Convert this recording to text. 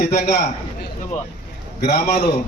ఖచ్చితంగా గ్రామాలు.